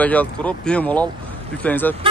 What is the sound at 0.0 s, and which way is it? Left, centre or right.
Speech, centre.